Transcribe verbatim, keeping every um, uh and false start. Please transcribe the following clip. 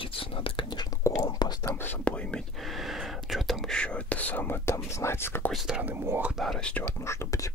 Надо, конечно, компас там с собой иметь. Что там еще, это самое, там знать, с какой стороны мох, да, растет, ну, чтобы, типа,